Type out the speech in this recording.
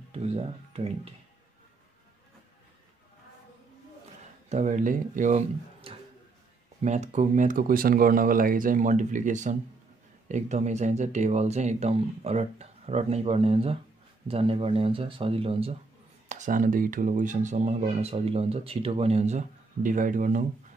2 जा 20। तपाईहरुले यो म्याथको क्वेसन गर्नको लागि चाहिँ मल्टिप्लिकेसन एकदमै चाहिन्छ। टेबल चाहिँ एकदम रट्नै पर्ने हुन्छ, जान्नै पर्ने हुन्छ, सजिलो हुन्छ। सानोदेखि ठुलो क्वेसनसम्म गर्न सजिलो हुन्छ, छिटो पनि हुन्छ डिभाइड गर्नु।